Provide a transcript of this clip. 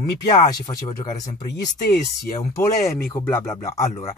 Mi piace, faceva giocare sempre gli stessi, è un polemico, bla bla bla. Allora,